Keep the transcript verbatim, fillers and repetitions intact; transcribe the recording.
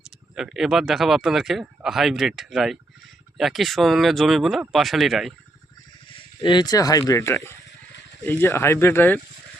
এবার দেখাবো আপনাদেরকে হাইব্রিড রাই, একই সঙ্গে জমি বোনা পাশালি রাই। এই হচ্ছে হাইব্রিড রাই। এই যে হাইব্রিড রাইয়ের।